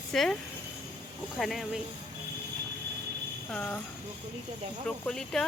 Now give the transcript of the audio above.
ওখানে আমি ব্রোকলিটা।